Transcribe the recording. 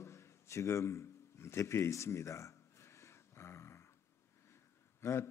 지금 대피해 있습니다.